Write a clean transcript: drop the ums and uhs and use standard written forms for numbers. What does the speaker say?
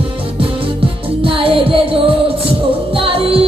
나에게도 좋은 날이.